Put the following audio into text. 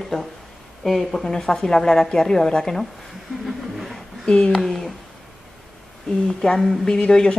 Porque no es fácil hablar aquí arriba, ¿verdad que no? Y que han vivido ellos.